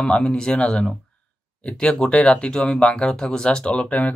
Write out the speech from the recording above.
আমি নিজে নাজানো। এতিয়া গোটেই ৰাতিটো আমি বাংকাৰত থাকোঁ, জাষ্ট অলপ টাইমৰ।